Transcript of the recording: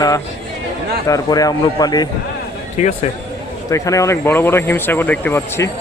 তারপরে আম্রপালি, ঠিক আছে। তো এখানে অনেক বড় বড় হিমসাগর দেখতে পাচ্ছি।